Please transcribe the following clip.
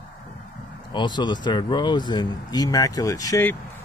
Also, the third row is in immaculate shape.